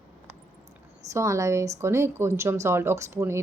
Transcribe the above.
So అలా వేసుకొని కొంచెం సాల్ట్ ఒక స్పూన్.